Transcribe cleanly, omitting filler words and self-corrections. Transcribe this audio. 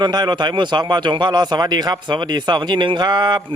นไทยรถไถมือสองบาวจงพ่อรอสวัสดีครับ สวัสดีเสาร์วันที่1ครับ